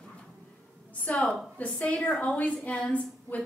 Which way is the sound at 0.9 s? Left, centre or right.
Left.